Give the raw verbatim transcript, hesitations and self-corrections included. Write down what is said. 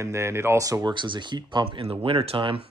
And then it also works as a heat pump in the wintertime.